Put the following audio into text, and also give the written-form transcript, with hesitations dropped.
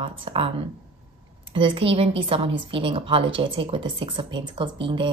This could even be someone who's feeling apologetic with the Six of Pentacles being there.